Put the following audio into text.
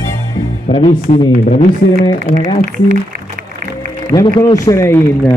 Bravissimi, bravissimi ragazzi. Andiamo a conoscere in